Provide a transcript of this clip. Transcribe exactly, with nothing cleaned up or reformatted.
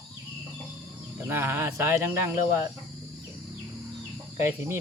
ตนาหาสายดังๆแล้วว่า ไก่ที่มี